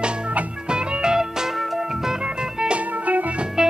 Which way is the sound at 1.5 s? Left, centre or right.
Centre.